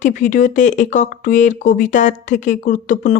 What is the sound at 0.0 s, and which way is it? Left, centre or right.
Speech, left.